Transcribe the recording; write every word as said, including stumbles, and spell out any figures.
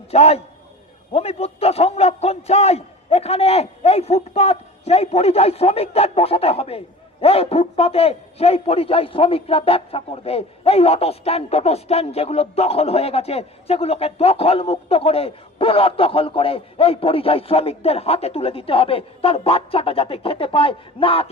চাই, ভূমিপুত্র সংরক্ষণ চাই। এখানে এই ফুটপাত সেই পরিযায়ী শ্রমিকদের বসাতে হবে। এই ফুটপাতে সেই পরিযায়ী শ্রমিকরা ব্যবসা করবে। এই অটো স্ট্যান্ড, টোটো স্ট্যান্ড যেগুলো দখল হয়ে গেছে, সেগুলোকে দখল মুক্ত করে, পুনর্দখল করে এই পরিযায়ী শ্রমিকদের হাতে তুলে দিতে হবে, তার বাচ্চাটা যাতে খেতে পায় না।